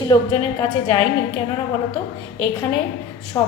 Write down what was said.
লোকজনের কাছে যাইনি, কেননা বলো তো এখানে সব।